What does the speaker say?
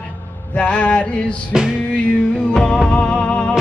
That is who you are.